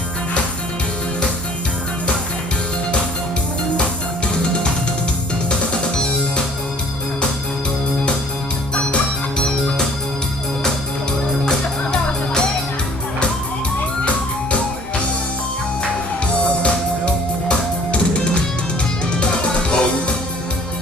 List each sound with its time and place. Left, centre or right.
5.5 s music: left
8.7 s music: left
9.4 s organ: centre
11.4 s music: centre
16.2 s music: left